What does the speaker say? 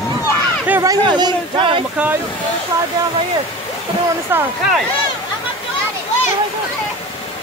Here, right here, Lee. Time, Micaiah. Slide down right here. Put it on the side. Kaya.